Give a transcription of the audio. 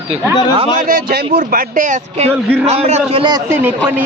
আমাদের জাম্বুর বার্থডে আজকে, আমরা চলে আসছি নিপ্পনি।